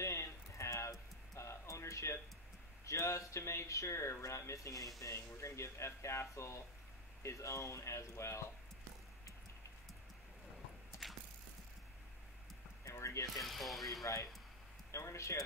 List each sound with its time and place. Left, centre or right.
0.0 s a sound: left
2.8 s speech: left
5.0 s speech: left
10.9 s mechanisms: left
12.8 s music: left
13.4 s speech: centre
14.9 s speech: left